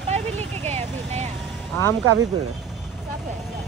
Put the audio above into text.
पर भी लेके गए अभी नया। आम का भी पेड़ सब है।